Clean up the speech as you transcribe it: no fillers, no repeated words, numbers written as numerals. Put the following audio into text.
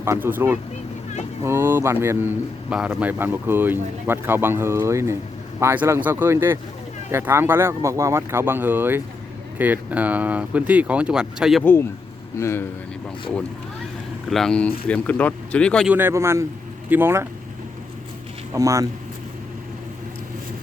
បានស្រួលស្រួលអូបានមានបារមីបានមកឃើញวัดเขาบางเหยนี่ปลายสลังเสาเคยเด้แต่ถามเขาแล้วก็บอกว่าวัดเขาบางเหย เขต พื้นที่ของจังหวัดชัยภูมิเออนี่บางโอน กำลังเตรียมขึ้นรถทีนี้ก็อยู่ในประมาณกี่โมงแล้ว ประมาณ